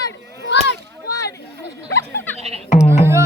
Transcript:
போடு.